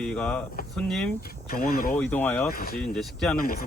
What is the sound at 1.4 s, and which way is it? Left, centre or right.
Speech, left.